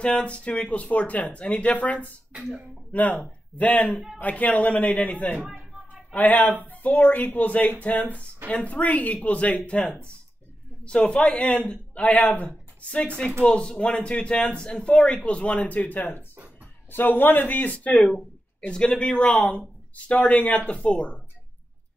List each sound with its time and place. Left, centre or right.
0.0 s speech: left
6.1 s speech: left
10.8 s speech: centre; by 17.7 s left
17.9 s speech: centre